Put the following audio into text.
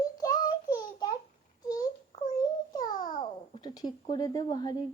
ওটা ঠিক করে দেবো, হারিয়ে।